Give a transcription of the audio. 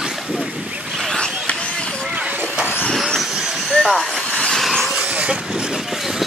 5, 6.